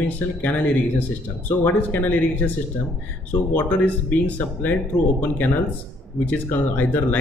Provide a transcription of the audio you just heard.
Conventional canal irrigation system. So what is canal irrigation system? So water is being supplied through open canals, which is either